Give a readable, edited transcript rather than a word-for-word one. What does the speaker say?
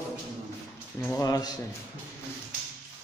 No właśnie.